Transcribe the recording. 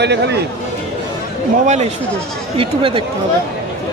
মোবাইলে শুধু ইউটিউবে দেখতে হবে।